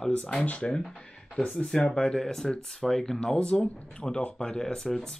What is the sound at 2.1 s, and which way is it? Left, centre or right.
Speech, centre.